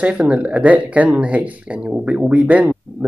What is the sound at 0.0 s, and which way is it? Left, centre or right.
Speech, centre.